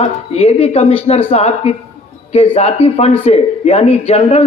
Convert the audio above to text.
ये भी कमिश्नर साहब के ज़ाती फंड से यानी जनरल।